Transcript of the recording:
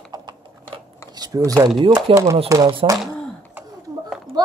Hiçbir özelliği yok ya bana sorarsan.